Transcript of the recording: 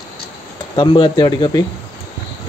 තම්බගත්ත ඒවා ටික අපි.